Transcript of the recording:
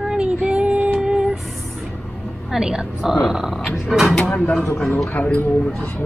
りです。ありがとう。ご飯なんとかのおかわりもお持ちし。